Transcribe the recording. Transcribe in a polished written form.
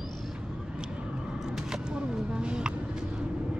Ur bang.